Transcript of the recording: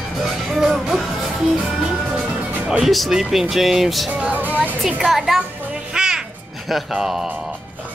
Look, he's sleeping. Are you sleeping, James? I want to go up for hat. Aw.